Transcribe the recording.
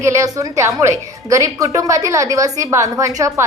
गेले असून त्यामुळे गरीब कुटुंबातील आदिवासी बांधवांच्या.